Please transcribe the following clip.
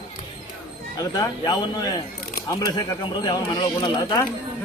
ಆಗುತ್ತಾ? ಯಾವನ್ನು ಆಂಬುಲೆನ್ಸ್ ಕರ್ಕೊಂಬರೋದು, ಯಾವ ಮನೆಯೊಳಗೆ ಉಣಲ್ಲ, ಆಯ್ತಾ?